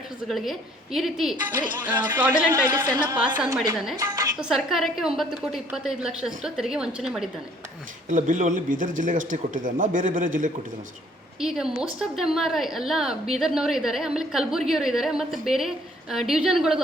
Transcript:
ಗಳಿಗೆ ಈ ರೀತಿ ಅಂದರೆ ಫ್ರಾಡುಲೆಂಟ್ ITಸಿಯನ್ನು ಪಾಸ್ ಆನ್ ಮಾಡಿದ್ದಾನೆ. ಸೊ ಸರ್ಕಾರಕ್ಕೆ 9 ಕೋಟಿ 25 ಲಕ್ಷದಷ್ಟು ತೆರಿಗೆ ವಂಚನೆ ಮಾಡಿದ್ದಾನೆ. ಇಲ್ಲ, ಬಿಲ್ಲು ಅಲ್ಲಿ ಬೀದರ್ ಜಿಲ್ಲೆಗಷ್ಟೇ ಕೊಟ್ಟಿದ್ದಾನ, ಬೇರೆ ಬೇರೆ ಜಿಲ್ಲೆಗೆ ಕೊಟ್ಟಿದ್ದಾನೆ ಸರ್? ಈಗ most of them are ಎಲ್ಲ ಬೀದರ್ನವರು ಇದ್ದಾರೆ, ಆಮೇಲೆ ಕಲಬುರ್ಗಿಯವರು ಇದ್ದಾರೆ ಮತ್ತು ಬೇರೆ ಡಿವಿಷನ್ಗಳಿಗೆ.